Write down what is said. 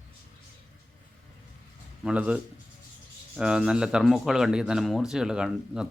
നമ്മളത് നല്ല തെർമോക്കോൾ കണ്ടി നല്ല മൂർച്ചയുള്ള.